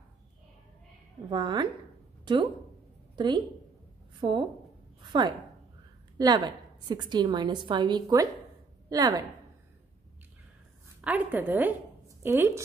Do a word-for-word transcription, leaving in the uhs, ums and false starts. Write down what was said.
One two three four five eleven. Sixteen minus five equal eleven. അടുത്തത് eight.